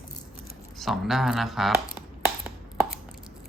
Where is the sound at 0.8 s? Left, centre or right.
Centre.